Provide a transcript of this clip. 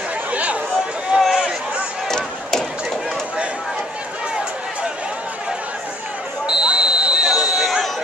Yeah.